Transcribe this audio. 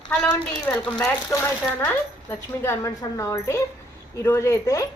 Hello అండి, welcome back to my channel Lakshmi Garments and Novelties. ఈరోజు అయితే